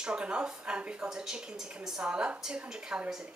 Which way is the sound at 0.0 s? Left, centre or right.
Centre.